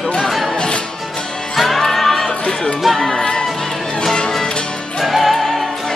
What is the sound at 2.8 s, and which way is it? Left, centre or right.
Music, centre.